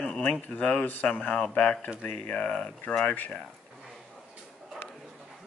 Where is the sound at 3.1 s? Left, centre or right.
Left.